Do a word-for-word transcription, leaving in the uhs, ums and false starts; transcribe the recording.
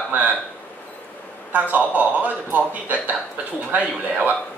มา ทางสผเขาก็จะพร้อมที่จะจัดประชุมให้อยู่แล้วอ่ะ